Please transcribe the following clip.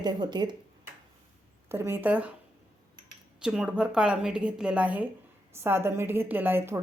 होतील. तर मी इथं चिमूटभर काळा मीठ घेतलेलं आहे, साधं मीठ घेतलेलं आहे थोडं.